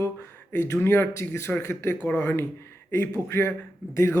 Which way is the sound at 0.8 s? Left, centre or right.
Left.